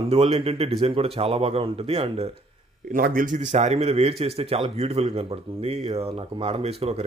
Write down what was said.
అందువల్ల ఏంటంటే డిజైన్ కూడా చాలా బాగా ఉంటుంది. అండ్ నాకు తెలిసి ఇది శారీ మీద వేర్ చేస్తే చాలా బ్యూటిఫుల్గా కనపడుతుంది. నాకు మేడం వేసుకుని ఒక